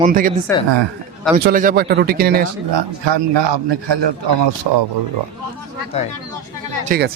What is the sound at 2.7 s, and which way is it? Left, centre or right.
A man's voice, right.